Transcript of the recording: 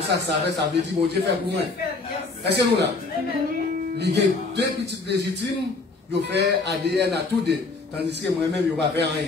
Sa fè, sa vle di Bondye fè pou mwen. Èske nou la? Li gen de pitit lejitim, yo fè ADN a tou de. Tandiske mwen menm yo pa fè anyen.